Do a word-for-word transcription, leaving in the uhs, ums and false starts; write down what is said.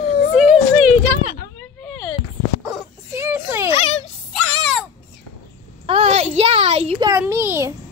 Seriously, you got it on my pants. Seriously. I am soaked. Uh, yeah, you got me.